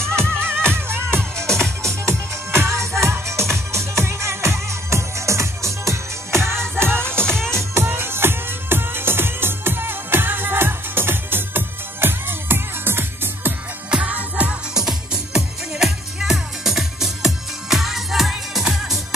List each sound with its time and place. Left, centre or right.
0.4 s music: right
13.8 s music: right
14.7 s music: centre